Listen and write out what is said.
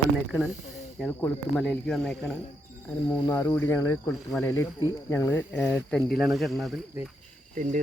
വന്നേക്കാണ്. ഞങ്ങൾ കൊളുത്തുമലയിലേക്ക് വന്നേക്കാണ്. അതിന് മൂന്നാർ കൂടി ഞങ്ങൾ കൊളുത്തുമലയിലെത്തി. ഞങ്ങൾ ടെൻറ്റിലാണ് കിടന്നത്. ടെൻറ്റ്.